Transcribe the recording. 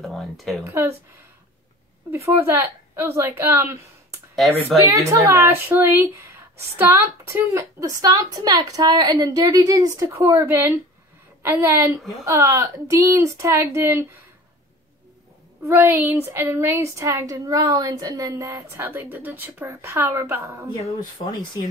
The one too. Because before that, it was like Everybody Spear to Lashley, stomp to McIntyre, and then Dirty Deeds to Corbin, and then Dean's tagged in Reigns, and then Reigns tagged in Rollins, and then that's how they did the Chipper Power Bomb. Yeah, it was funny seeing.